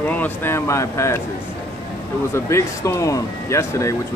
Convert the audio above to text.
We're on standby passes. It was a big storm yesterday, which